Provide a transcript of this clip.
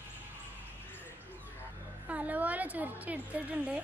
നല്ലപോലെ ചുരുട്ടി എടുത്തിട്ടുണ്ട്.